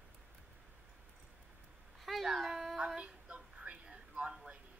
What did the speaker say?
Hello. Yeah, I'm being the pretty blonde lady.